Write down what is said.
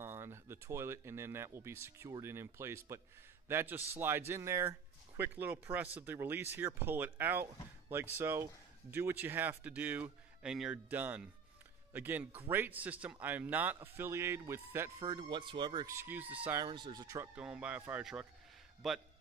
On the toilet, and then that will be secured and in place. But that just slides in there. Quick little press of the release here, pull it out like so. Do what you have to do, and you're done. Again, great system. I am not affiliated with Thetford whatsoever. Excuse the sirens. There's a truck going by, a fire truck. But